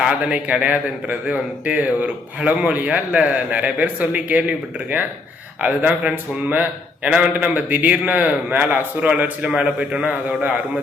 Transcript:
சாதனை கிடையாதுன்றது வந்துட்டு ஒரு பழமொழியா இல்லை நிறைய பேர் சொல்லி கேள்விப்பட்டிருக்கேன். அதுதான் ஃப்ரெண்ட்ஸ் உண்மை. ஏன்னா வந்துட்டு நம்ம திடீர்னு மேலே அசுர வளர்ச்சியில் மேலே போயிட்டோம்னா அதோட அருமை.